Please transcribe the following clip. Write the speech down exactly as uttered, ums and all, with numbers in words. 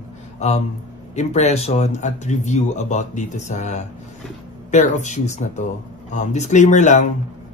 Um, impression at review about dito sa pair of shoes na to. Um, disclaimer lang,